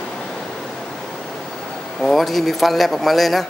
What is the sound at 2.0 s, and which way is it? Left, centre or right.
Speech, centre.